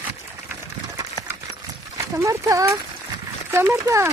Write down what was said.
Samarta, Samarta.